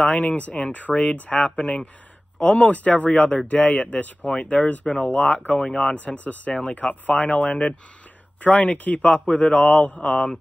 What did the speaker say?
Signings and trades happening almost every other day at this point. There's been a lot going on since the Stanley Cup final ended. Trying to keep up with it all.